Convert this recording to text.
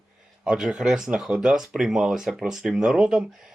Адже хресна хода сприймалася простим народом.